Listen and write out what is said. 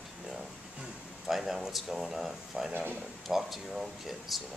You know, find out what's going on. Find out, talk to your own kids. You know.